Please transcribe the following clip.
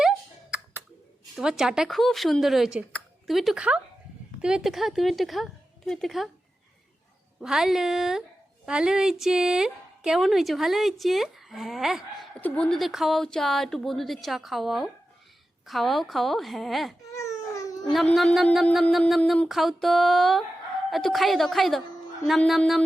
তোমার চাটা খুব সুন্দর হয়েছে, তুমি একটু খাও, তুমি একটু খাও, তুমি একটু খাও, তুমি একটু খাও। ভালো ভালো হয়েছে, কেমন হয়েছে? ভালো হয়েছে। হ্যাঁ, একটু বন্ধুদের খাওয়াও চা, একটু বন্ধুদের চা খাওয়াও, খাওয়াও, খাওয়াও। হ্যাঁ, নাম নাম নাম নাম নাম নাম নাম নাম খাও তো, একটু খাইয়ে দাও, খাইয়ে দাও, নাম নাম নাম।